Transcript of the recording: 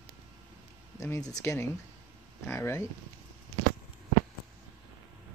That means it's getting. Alright.